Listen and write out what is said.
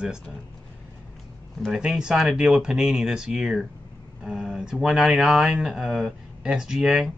But I think he signed a deal with Panini this year. To 199 SGA.